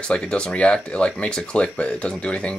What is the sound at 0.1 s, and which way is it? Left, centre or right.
Speech, centre.